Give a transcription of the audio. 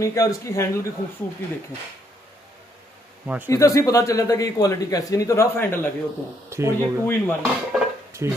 और इसकी हैंडल की खूबसूरती देखें, इधर से पता चल जाता है कि ये क्वालिटी कैसी है, नहीं तो रफ हैंडल लगे होते हैं। और ये 2 in 1 है।